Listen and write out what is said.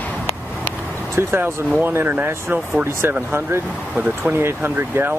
2001 International 4700 with a 2800 gallon.